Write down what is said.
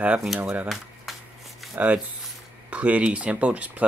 Have, you know, whatever. It's pretty simple. Just plug.